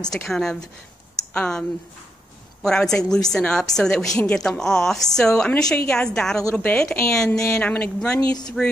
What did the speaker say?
To kind of what I would say loosen up so that we can get them off. So I'm going to show you guys that a little bit, and then I'm going to run you through.